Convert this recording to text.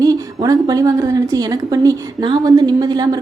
உனக்கு பழி வாங்குறத நினச்சி எனக்கு பண்ணி நான் வந்து நிம்மதி இல்லாமல்.